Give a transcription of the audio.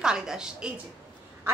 কালিদাস, এই যে। আর